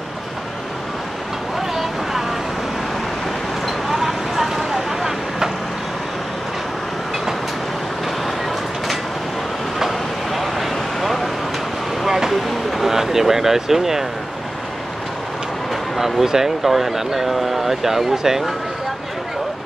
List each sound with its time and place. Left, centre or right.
3.6 s vehicle: centre
9.8 s vehicle: centre
12.0 s a sound: centre
12.4 s vehicle: centre
15.7 s a sound: centre
16.3 s speech: centre